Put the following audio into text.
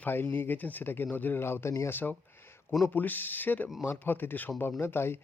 File নিয়ে গেছেন সেটাকে নজরের আওতায় নিয়ে আসা হোক। কোনো পুলিশের মারফত এটি সম্ভব না, তাই।